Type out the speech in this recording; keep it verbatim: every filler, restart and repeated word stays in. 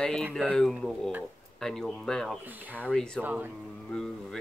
Say no more, and your mouth carries on moving.